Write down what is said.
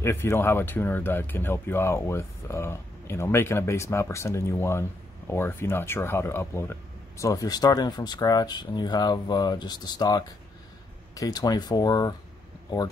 If you don't have a tuner that can help you out with, you know, making a Basemap or sending you one, or if you're not sure how to upload it. So if you're starting from scratch and you have just a stock K24 or